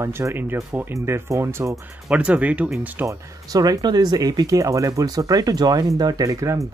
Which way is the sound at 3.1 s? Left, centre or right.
Right.